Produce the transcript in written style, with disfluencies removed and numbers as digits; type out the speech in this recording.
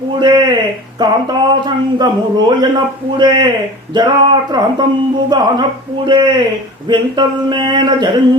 కాంతాసంగము రోయనప్పుడే జరాక్రాంతంబుగానప్పుడే వింతల్మేన.